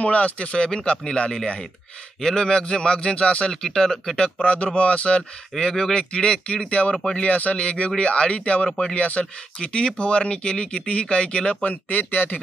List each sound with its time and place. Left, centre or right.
0.0 s speech: left
3.6 s speech: centre
4.4 s speech: left
5.6 s a man's voice: centre; by 8.6 s left
8.6 s speech: centre
8.9 s a man's voice: left
9.2 s speech: left
11.6 s speech: left